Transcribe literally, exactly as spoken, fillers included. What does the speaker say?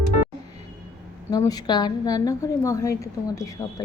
নমস্কার, রান্নাঘরে মহারানীতে তোমাদের সবাই।